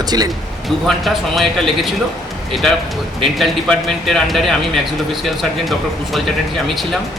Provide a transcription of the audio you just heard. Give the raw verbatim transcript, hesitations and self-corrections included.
ছিলেন। দু ঘন্টা সময় এটা লেগেছিল। এটা ডেন্টাল ডিপার্টমেন্টের আন্ডারে আমি maxillofacial surgeon doctor কুশল চ্যাটার্জি আমি ছিলাম।